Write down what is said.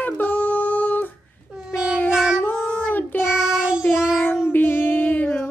Abu, merah muda dan biru.